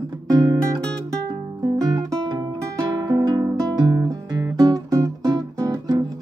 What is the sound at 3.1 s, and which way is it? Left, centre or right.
Music, right.